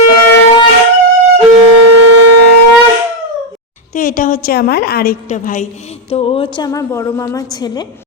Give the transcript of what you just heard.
তো এটা হচ্ছে আমার আরেকটা ভাই, তো ও হচ্ছে আমার বড় মামার ছেলে।